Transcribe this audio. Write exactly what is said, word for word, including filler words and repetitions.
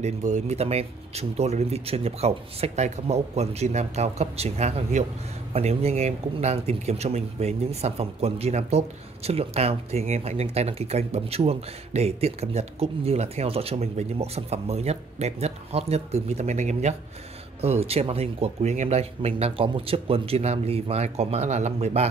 Đến với Mitamen, chúng tôi là đơn vị chuyên nhập khẩu, xách tay các mẫu quần jean nam cao cấp chính hãng hàng hiệu. Và nếu như anh em cũng đang tìm kiếm cho mình về những sản phẩm quần jean nam tốt, chất lượng cao thì anh em hãy nhanh tay đăng ký kênh, bấm chuông để tiện cập nhật cũng như là theo dõi cho mình về những mẫu sản phẩm mới nhất, đẹp nhất, hot nhất từ Mitamen anh em nhé. Ở trên màn hình của quý anh em đây, mình đang có một chiếc quần jean nam Levi's có mã là năm mười ba.